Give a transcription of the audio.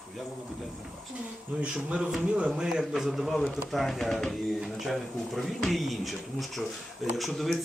Як воно буде, не бачити. Ну і щоб ми розуміли, ми якби задавали питання і начальнику управління, і інше, тому що якщо дивитися.